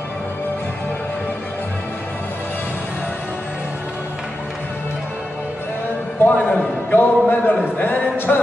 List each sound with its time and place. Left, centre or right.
6.2 s a man's voice: left